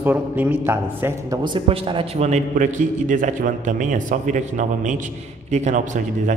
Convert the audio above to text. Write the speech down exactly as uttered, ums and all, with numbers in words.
Foram limitadas, certo? Então você pode estar ativando ele por aqui e desativando também, é só vir aqui novamente, clica na opção de desativar.